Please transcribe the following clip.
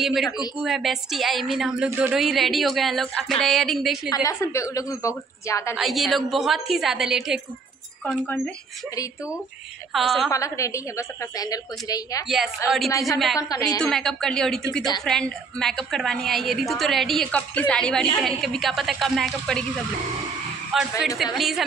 ये मेरे कुकू है bestie, I mean हम लोग दोनों ही रेडी हो गए हैं लोग। आप मेरा इयरिंग देख लीजिए। लोग में बहुत ज़्यादा ये लोग बहुत ही ज़्यादा लेट है। कौन कौन रे? रितु, हाँ। पलक रेडी है, बस अपना सैंडल खोज रही है। यस, और रितु जी रितु मेकअप कर ली और रितु की दो फ्रेंड मेकअप करवाने आई है। रितु तो रेडी है कब की साड़ी वाड़ी पहन के भी, क्या पता कब मेकअप करेगी सब लोग। और फिर से प्लीज़।